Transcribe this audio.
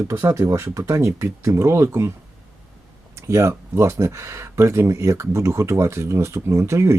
Писати ваші питання під тим роликом. Я, власне, перед тим, як буду готуватися до наступного інтерв'ю,